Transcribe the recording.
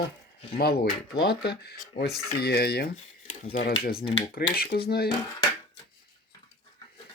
Малої плати, ось цієї. Зараз я зніму кришку з неї.